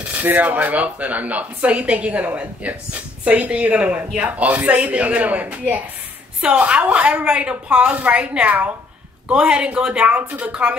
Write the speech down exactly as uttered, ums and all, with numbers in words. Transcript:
Spit it out my mouth, then I'm not. So you think you're gonna win? Yes. So you think you're gonna win? Yep. Obviously, so you think you're gonna win? Yes. So I want everybody to pause right now. Go ahead and go down to the comment.